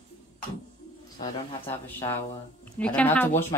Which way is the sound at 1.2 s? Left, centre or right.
Centre.